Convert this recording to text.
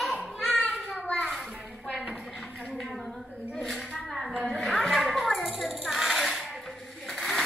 Quen rồi chị, gặp nhau nó tự nhiên nó khác ra.